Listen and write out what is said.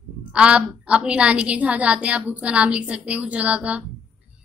आप अपनी नानी के यहाँ जाते हैं, आप उसका नाम लिख सकते हैं उस जगह का।